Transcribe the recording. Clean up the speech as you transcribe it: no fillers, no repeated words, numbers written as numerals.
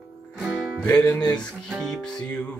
Bitterness keeps you